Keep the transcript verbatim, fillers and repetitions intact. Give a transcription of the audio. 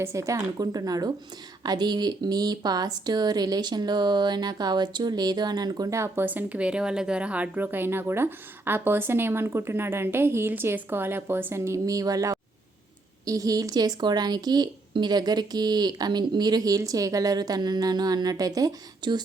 అయితే అనుకుంటున్నాడు. అది మీ పాస్ట్ రిలేషన్లో అయినా కావచ్చు, లేదు అని అనుకుంటే ఆ పర్సన్కి వేరే వాళ్ళ ద్వారా హార్ట్ బ్రోక్ అయినా కూడా ఆ పర్సన్ ఏమనుకుంటున్నాడు అంటే హీల్ చేసుకోవాలి ఆ పర్సన్ని, మీ వల్ల ఈ హీల్ చేసుకోవడానికి మీ దగ్గరికి, I mean మీరు హీల్ చేయగలరు తనను అన్నట్టయితే చూ.